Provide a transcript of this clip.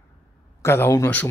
Cada uno a su